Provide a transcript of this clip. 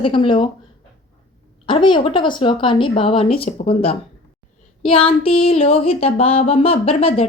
శతకంలో 61వ శ్లోకాన్ని భావాన్ని చెప్పుకుందాం. యాంతి లోహిత భావమభ్రమద.